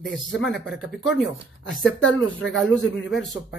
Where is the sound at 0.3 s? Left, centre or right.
Left.